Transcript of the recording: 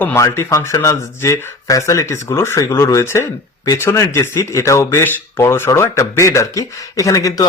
Multifunctional যে facilities গুলো সেগুলো রয়েছে। পেছনের যে সিট এটাও বেশ বড় সড়ো একটা বেড আর কি। এখানে কিন্তু।